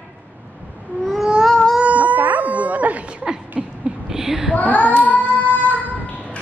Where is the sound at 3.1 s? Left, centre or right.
Right.